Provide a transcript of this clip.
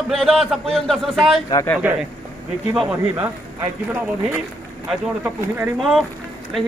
Beredar siapa yang dah selesai. Okay. We give up on him, huh? I give up on him. I don't want to talk to him anymore. Let